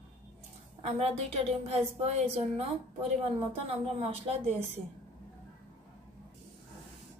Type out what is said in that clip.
আমরা দুইটা ডিম ভাজবো, এই জন্য পরিমাণ মতন আমরা মশলা দিয়েছি।